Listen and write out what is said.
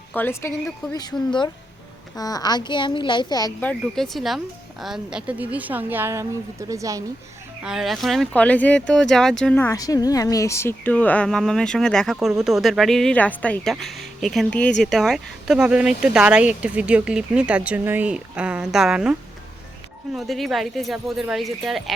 কলেজটা কিন্তু খুবই সুন্দর। আগে আমি লাইফে একবার ঢুকেছিলাম একটা দিদির সঙ্গে, আর আমি ভিতরে যাইনি। আর এখন আমি কলেজে তো যাওয়ার জন্য আসিনি, আমি এসেছি একটু মামামের সঙ্গে দেখা করব। তো ওদের বাড়িরই রাস্তা এটা, এখান দিয়ে যেতে হয়। তো ভাবলাম একটু দাঁড়াই, একটা ভিডিও ক্লিপ নিই, তার জন্যই দাঁড়ানো। এখন ওদেরই বাড়িতে যাব, ওদের বাড়ি যেতে আর